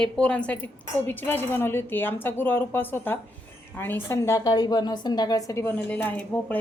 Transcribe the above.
पोरांसाठी कोबीची भाजी बनवली होती. आमचा गुरुवार उपवास होता आणि संध्याकाळसाठी बनवलेला आहे. भोपळे.